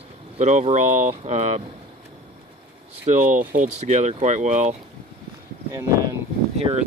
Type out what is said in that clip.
But overall, still holds together quite well. And then here are